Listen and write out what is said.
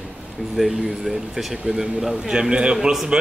%50 %50. Teşekkür ederim Vural. Cemre, evet, burası böyle.